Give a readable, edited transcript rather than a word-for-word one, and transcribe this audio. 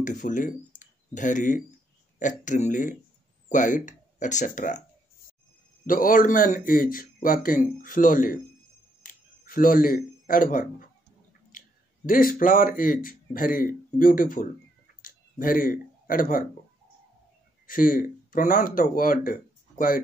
Beautifully, very, extremely, quite, etc. The old man is walking slowly. Slowly adverb. This flower is very beautiful. Very adverb. She pronounced the word quite.